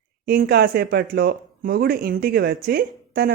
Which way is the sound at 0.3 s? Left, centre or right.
Right.